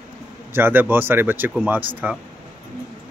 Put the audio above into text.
ज़्यादा बहुत सारे बच्चे को मार्क्स था।